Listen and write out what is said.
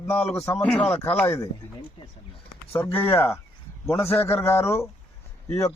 14 సంవత్సరాల కళ ఇది. స్వర్గీయ గుణశేఖర్ గారు ఈ యొక్క